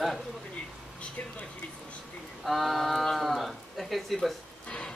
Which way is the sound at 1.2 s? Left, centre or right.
Left.